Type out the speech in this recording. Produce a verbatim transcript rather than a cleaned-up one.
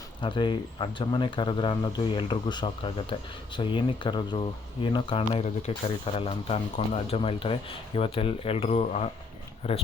ಆದರೆ ಅಜ್ಜಮ್ಮನೇ ಕರೆದ್ರ ಅನ್ನೋದು ಎಲ್ರಿಗೂ ಶಾಕ್ ಆಗುತ್ತೆ. ಸೊ ಏನಕ್ಕೆ ಕರೆದ್ರು, ಏನೋ ಕಾರಣ ಇರೋದಕ್ಕೆ ಕರೀತಾರಲ್ಲ ಅಂತ ಅಂದ್ಕೊಂಡು ಅಜ್ಜಮ್ಮ ಹೇಳ್ತಾರೆ, ಇವತ್ತೆಲ್ ಎಲ್ಲರೂ. ರೆಸ್ಟ್.